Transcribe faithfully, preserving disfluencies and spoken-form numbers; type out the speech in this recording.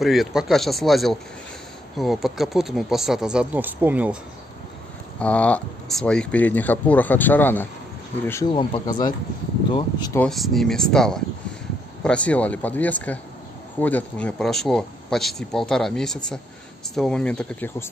Привет. Пока сейчас лазил под капотом у Пассата, заодно вспомнил о своих передних опорах от Шарана и решил вам показать то, что с ними стало. Просела ли подвеска, ходят, уже прошло почти полтора месяца с того момента, как я их